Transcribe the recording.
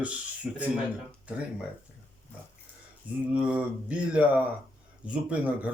Суцільні метри. 3 метри. Да. Біля зупинок.